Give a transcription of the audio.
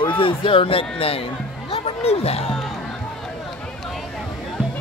Is their nickname. Never knew that.